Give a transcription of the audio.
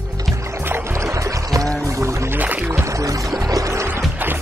Sen gözüne sürttün.